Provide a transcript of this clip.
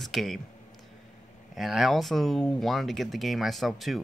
Game. And I also wanted to get the game myself too.